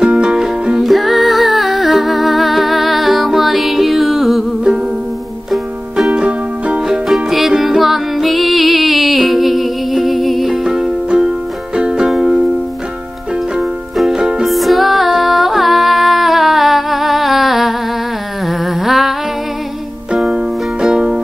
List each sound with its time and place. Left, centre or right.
0.0 s music: centre
5.5 s music: centre
6.1 s music: right
6.9 s music: centre
13.6 s music: centre
18.5 s humming: centre
20.3 s music: centre